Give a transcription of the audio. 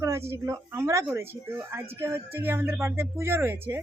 করা হয়েছে যেগুলো আমরা করেছি। তো আজকে হচ্ছে কি আমাদের বাড়িতে পুজো রয়েছে।